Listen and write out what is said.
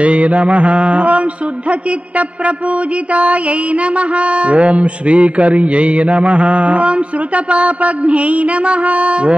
నమః. ఓం శుద్ధచిత్త ప్రపూజితాయై నమః. ఓం శ్రీకర్యై నమః. ఓం శ్రుతపాపఘ్న్యై నమః.